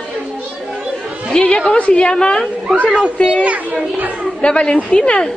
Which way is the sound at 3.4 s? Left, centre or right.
Right.